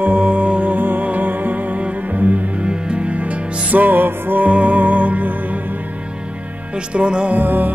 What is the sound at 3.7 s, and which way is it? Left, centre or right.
Music, right.